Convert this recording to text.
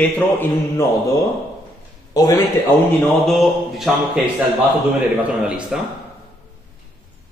Indietro in un nodo, ovviamente a ogni nodo diciamo che è salvato dove è arrivato nella lista.